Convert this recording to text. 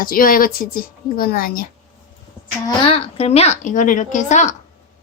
이거 치즈. 이거는 아니야. 자, 그러면 이거를 이렇게 해서.